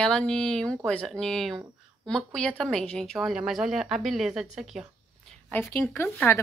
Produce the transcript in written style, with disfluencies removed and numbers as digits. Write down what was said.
Ela em uma coisa, em uma cuia também, gente, olha, mas olha a beleza disso aqui, ó. Aí eu fiquei encantada.